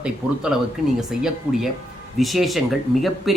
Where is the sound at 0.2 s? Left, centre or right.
Centre.